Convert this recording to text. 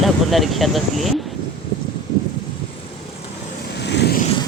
बदलापूरला रिक्षात बसली आहे.